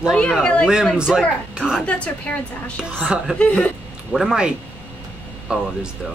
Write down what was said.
Long limbs, like, God. Do you think that's her parents' ashes? What am I? Oh, there's the.